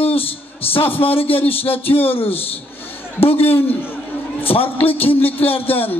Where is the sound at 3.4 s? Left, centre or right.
Left.